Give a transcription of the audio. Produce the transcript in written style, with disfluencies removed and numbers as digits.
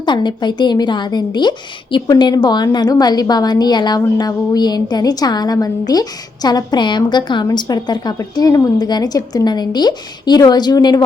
తలనొప్పి అయితే ఏమీ రాదండి. ఇప్పుడు నేను బాగున్నాను. మళ్ళీ భవానీ ఎలా ఉన్నావు ఏంటి అని చాలామంది చాలా ప్రేమగా కామెంట్స్ పెడతారు కాబట్టి నేను ముందుగానే చెప్తున్నానండి. ఈరోజు నేను.